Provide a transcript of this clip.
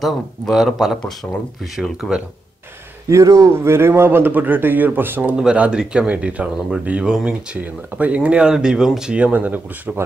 വേറെ പല പ്രശ്നങ്ങളും ഫിഷുകൾക്ക് വരാം. ഈ ഒരു വിരയുമായി ബന്ധപ്പെട്ടിട്ട് ഈ ഒരു പ്രശ്നങ്ങളൊന്നും വരാതിരിക്കാൻ വേണ്ടിയിട്ടാണ് നമ്മൾ ഡിവേമിങ് ചെയ്യുന്നത്. അപ്പോൾ എങ്ങനെയാണ് ഡിവേം ചെയ്യാം എന്നതിനെ കുറിച്ചിട്ട്.